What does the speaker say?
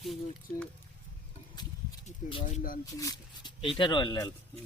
হচ্ছে রয়্যাল লাল। এইটা রয়্যাল লাল।